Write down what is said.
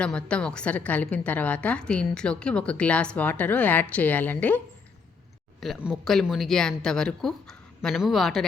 మొత్తం ఒకసారి కలిపిన తర్వాత దీంట్లోకి ఒక glass water add చేయాలండి. ముక్కలు మునిగేంత వరకు మనము వాటర్.